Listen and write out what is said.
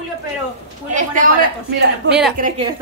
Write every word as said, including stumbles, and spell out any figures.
Pero Julio este hombre, mira, ¿por qué crees que yo